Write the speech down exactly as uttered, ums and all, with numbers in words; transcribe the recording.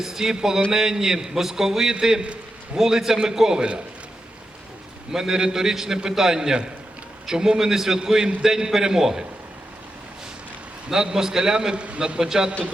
Хресті полонені московити, вулиця Миковеля. У мене риторичне питання. Чому ми не святкуємо День перемоги над москалями на початку